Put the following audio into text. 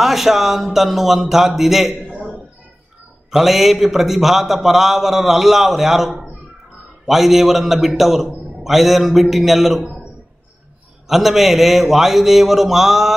ನಾಶ ಅಂತನ್ನುವಂಥದ್ದಿದೆ. ಪ್ರಳಯೇಪಿ ಪ್ರತಿಭಾತ ಪರಾವರರಲ್ಲ ಅವರು ಯಾರು, ವಾಯುದೇವರನ್ನು ಬಿಟ್ಟವರು, ವಾಯುದೇವರನ್ನು ಬಿಟ್ಟಿನ್ನೆಲ್ಲರೂ. ಅಂದಮೇಲೆ ವಾಯುದೇವರು ಮಾತ್ರ.